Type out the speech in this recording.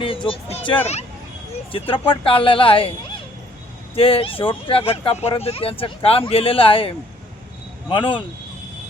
जो पिक्चर चित्रपट काढलेला आहे, ते शेवटच्या घटकापर्यंत त्यांचं काम गेलेलं आहे. म्हणून.